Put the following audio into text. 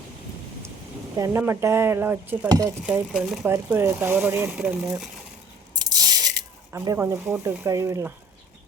தென்னை மட்டை எல்லாம் வச்சு பற்ற வச்சுட்டேன். இப்போ வந்து பருப்பு கவரோடய எடுத்துகிட்டு வந்தேன். அப்படியே கொஞ்சம் போட்டு கழுவிடலாம்.